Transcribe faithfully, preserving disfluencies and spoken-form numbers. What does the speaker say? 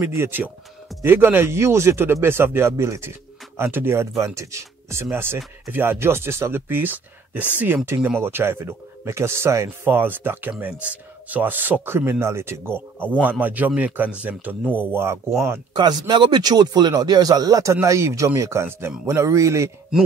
Intimidate you. They're gonna use it to the best of their ability and to their advantage. You see me I say, if you are justice of the peace, the same thing them are gonna try to do. Make you sign false documents. So I saw criminality go. I want my Jamaicans them to know what go on. Cause me I gonna be truthful, you know, there's a lot of naive Jamaicans them when I really know.